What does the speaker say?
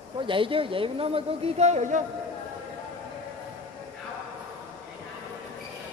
Có vậy chứ, vậy nó mới có khí thế rồi chứ.